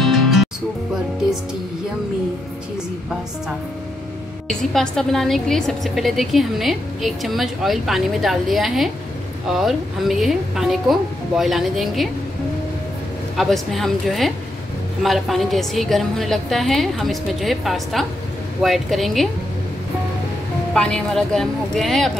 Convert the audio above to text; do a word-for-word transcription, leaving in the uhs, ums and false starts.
Super tasty yummy cheesy pasta. Cheesy pasta बनाने के लिए सबसे पहले देखिए हमने एक चम्मच ऑयल पानी में डाल दिया है और हम ये पानी को बॉयल आने देंगे। अब इसमें हम जो है हमारा पानी जैसे ही गर्म होने लगता है हम इसमें जो है पास्ता वो ऐड करेंगे। पानी हमारा गर्म हो गया है। अब।